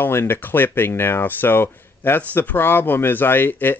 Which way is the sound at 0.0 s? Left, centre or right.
Left.